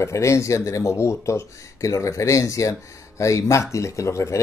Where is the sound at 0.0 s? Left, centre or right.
Left.